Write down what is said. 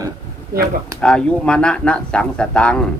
เนี่ยก็ อายุมนะนะสังสตัง